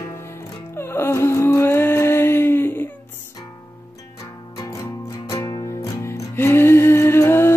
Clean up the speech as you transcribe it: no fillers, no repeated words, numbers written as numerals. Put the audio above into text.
Awaits. It.